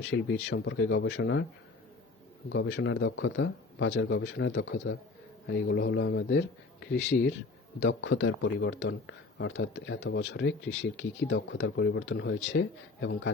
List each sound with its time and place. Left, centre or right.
0.0 s speech: left
2.5 s speech: left